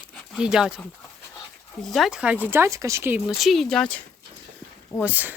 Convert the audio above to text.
Їдять он. Їдять, хай їдять, качки і вночі їдять. Ось.